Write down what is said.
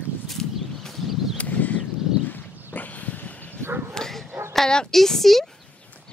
Alors ici,